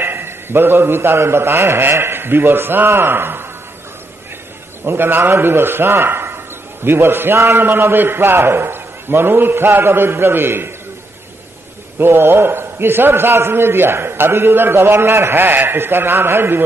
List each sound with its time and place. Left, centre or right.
0.0 s a man's voice: right
4.8 s a man's voice: right
12.0 s a man's voice: right